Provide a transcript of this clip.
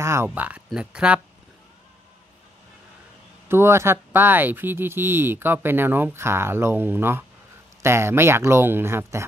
9 บาทนะครับ ตัวถัดไป PTT ก็เป็นแนวโน้มขาลงเนาะ แต่ไม่อยากลงนะครับแต่